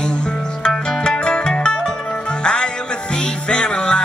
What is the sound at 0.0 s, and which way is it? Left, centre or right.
Music, left.